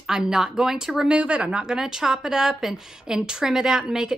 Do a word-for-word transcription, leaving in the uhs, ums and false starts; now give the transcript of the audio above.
I'm not going to remove it. I'm not gonna chop it up and, and trim it out and make it.